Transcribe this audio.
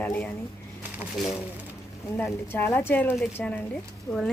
అని అసలు ఉందండి. చాలా చీరలు తెచ్చానండి. ఓన్లీ.